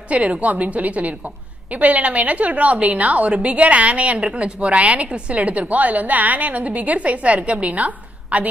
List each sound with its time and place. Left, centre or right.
0.1 s a woman's voice: right